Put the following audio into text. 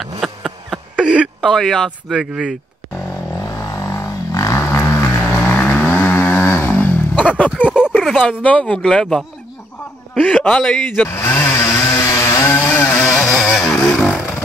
O jasny gwint. O kurwa, znowu gleba. Ale idzie.